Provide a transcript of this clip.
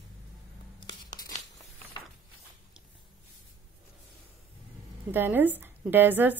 Then is desert.